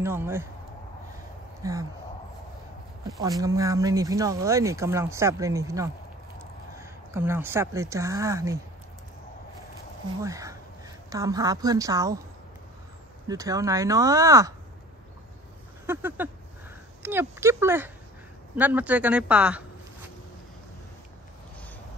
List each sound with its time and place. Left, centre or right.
0.0 s speech: centre
1.6 s speech: centre
3.2 s speech: centre
10.2 s speech: centre
13.3 s speech: centre
15.9 s speech: centre